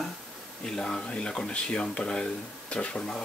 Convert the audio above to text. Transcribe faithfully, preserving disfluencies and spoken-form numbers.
Y la, y la conexión para el transformador.